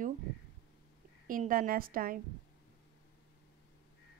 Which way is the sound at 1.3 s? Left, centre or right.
Right.